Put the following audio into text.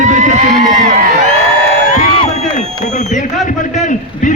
बेकार पटेल, ఒక బేకార్ పటేల్.